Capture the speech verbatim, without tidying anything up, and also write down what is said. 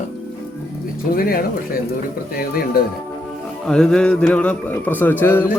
വെച്ചുതന്നെയാണ്, പക്ഷേ എന്തോ ഒരു പ്രത്യേകതയുണ്ട് അതിന്. അത് ഇതിലിവിടെ പ്രസവിച്ച്.